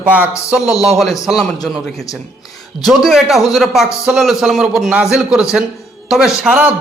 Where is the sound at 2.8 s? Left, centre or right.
Centre.